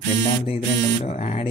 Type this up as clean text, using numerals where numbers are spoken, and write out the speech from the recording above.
രണ്ടാമത്തെ ഇത് രണ്ടും കൂടെ ആഡ്.